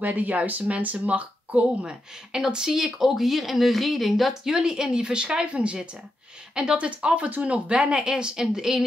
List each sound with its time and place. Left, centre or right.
0.0 s speech: right
1.5 s speech: centre
7.9 s speech: centre